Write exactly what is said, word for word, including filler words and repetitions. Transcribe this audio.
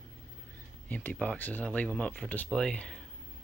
Empty boxes, I leave them up for display.